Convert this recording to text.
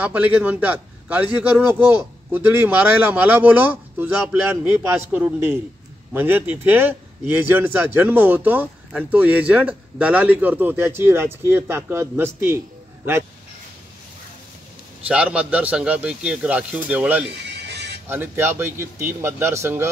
महापालिकेत म्हणतात, काळजी करू नको, कुदळी मारायला मला बोलो, तुझा प्लॅन मी पास करून देईल. म्हणजे तिथे एजंटचा जन्म होतो आणि तो एजंट दलाली करतो, त्याची राजकीय ताकद नसती. 4 मतदारसंघापैकी एक राखीव देवळाली आणि त्यापैकी 3 मतदारसंघ.